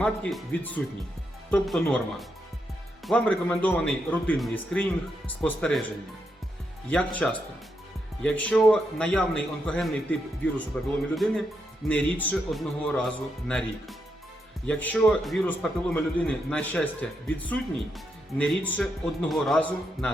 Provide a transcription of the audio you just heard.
Матки відсутній, тобто норма. Вам рекомендований рутинний скринінг, спостереження. Як часто? Якщо наявний онкогенний тип вірусу папіломи людини, не рідше одного разу на рік. Якщо вірус папіломи людини, на щастя, відсутній, не рідше одного разу на